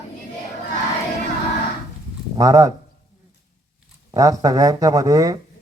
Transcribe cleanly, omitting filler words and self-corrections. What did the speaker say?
महाराज, या सगळ्यांच्या मध्ये.